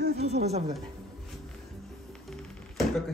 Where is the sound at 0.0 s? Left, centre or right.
Right.